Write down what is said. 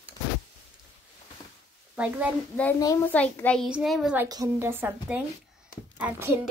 Like, their name was like, their username was like Kinder something. And Kinder.